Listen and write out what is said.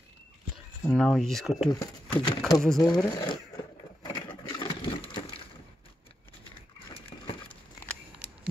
And now you just got to put the covers over it.